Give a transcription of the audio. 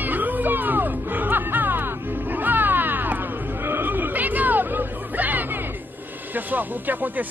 Isso! Pegamos ele! Pessoal, o que aconteceu?